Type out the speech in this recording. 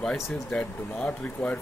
Devices that do not require